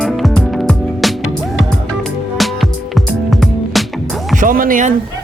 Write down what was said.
Siomai na yan.